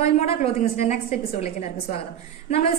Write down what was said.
Royal മോഡ ക്ലോത്തിങ്സിന്റെ next എപ്പിസോഡിലേക്ക് എല്ലാവർക്കും സ്വാഗതം. നമ്മൾ